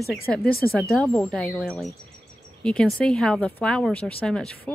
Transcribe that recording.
Except this is a double daylily. You can see how the flowers are so much